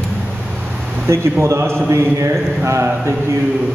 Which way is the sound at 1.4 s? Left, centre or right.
Right.